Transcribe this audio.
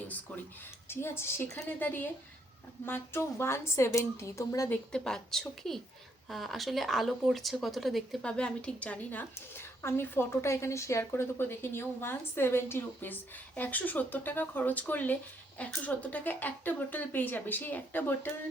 Use করি, ঠিক আছে? সেখানে দাঁড়িয়ে মাত্র 170। তোমরা দেখতে পাচ্ছ কি? আসলে আলো পড়ছে, কতটা দেখতে পাবে আমি ঠিক জানি না। আমি ফটোটা এখানে শেয়ার করে দেবো, দেখে নিও। 170 রুপিস, 170 টাকা খরচ করলে 170 টাকা একটা বোতল পেয়ে যাবে। সেই একটা বোতল।